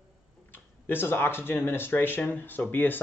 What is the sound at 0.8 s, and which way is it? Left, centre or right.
Speech, left.